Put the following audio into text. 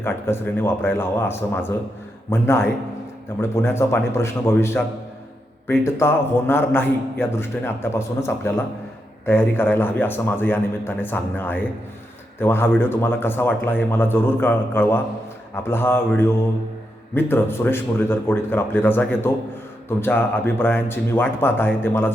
काटकसरीने वापरायला हवा असं माझं म्हणणं आहे. त्यामुळे पुण्याचा पाणी प्रश्न भविष्यात पेटता होणार नाही या दृष्टीने आत्तापासूनच आपल्याला तयारी करायला हवी असं माझं या निमित्ताने सांगणं आहे. तेव्हा हा व्हिडिओ तुम्हाला कसा वाटला हे मला जरूर कळवा. आपला हा व्हिडिओ मित्र सुरेश मुरलीधर कोडितकर आपली रजा घेतो. तुमच्या अभिप्रायांची मी वाट पाहत आहे, ते मला.